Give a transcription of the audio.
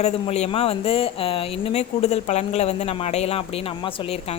மூலியமாக வந்து இன்னுமே கூடுதல் பலன்களை வந்து நம்ம அடையலாம் அப்படின்னு அம்மா சொல்லியிருக்காங்க.